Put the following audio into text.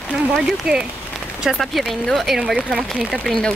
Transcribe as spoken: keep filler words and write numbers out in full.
Non voglio che... cioè sta piovendo e non voglio che la macchinetta prenda.